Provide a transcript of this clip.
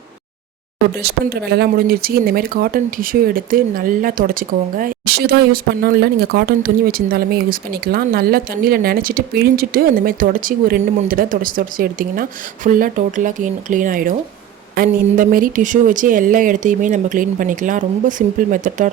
இப்போ ப்ரஷ் பண்ணுற வேலைலாம் முடிஞ்சிருச்சு. இந்தமாரி காட்டன் டிஷ்யூ எடுத்து நல்லா தொடச்சிக்கோங்க. டிஷ்யூ தான் யூஸ் பண்ணணும் இல்லை, நீங்கள் காட்டன் துணி வச்சிருந்தாலுமே யூஸ் பண்ணிக்கலாம். நல்லா தண்ணியில் நனைச்சிட்டு பிழிஞ்சிட்டு அந்த மாதிரி தொடச்சி ஒரு 2-3 தடவை தொடச்சி தொடச்சி எடுத்திங்கன்னா ஃபுல்லாக டோட்டலாக க்ளீன் ஆகிடும். அண்ட் இந்தமாரி டிஷ்யூ வச்சு எல்லா இடத்தையுமே நம்ம க்ளீன் பண்ணிக்கலாம். ரொம்ப சிம்பிள் மெத்தட் தான்.